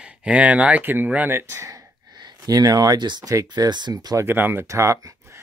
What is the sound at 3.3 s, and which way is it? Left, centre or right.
Speech, right.